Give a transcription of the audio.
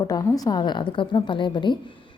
ஆகும். ஸோ அதுக்கப்புறம் பழையபடி.